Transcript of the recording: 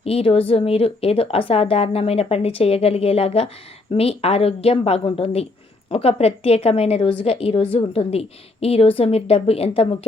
ఈరోజు మీరు ఏదో అసాధారణమైన పని చేయగలిగేలాగా మీ ఆరోగ్యం బాగుంటుంది. ఒక ప్రత్యేకమైన రోజుగా ఈరోజు ఉంటుంది. ఈరోజు మీరు డబ్బు ఎంత ముఖ్యం.